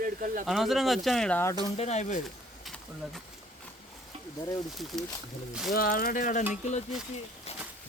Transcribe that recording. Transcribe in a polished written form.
అనవసరంగా వచ్చాను ఇక్కడ, అటు ఉంటేనే అయిపోయేది. ఆల్రెడీ ఆడ నిఖిల్ వచ్చేసి.